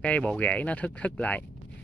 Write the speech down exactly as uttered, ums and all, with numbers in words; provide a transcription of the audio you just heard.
Cái bộ rễ nó thức thức lại.